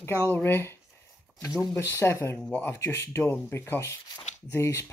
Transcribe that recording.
Gallery number 7, what I've just done, because these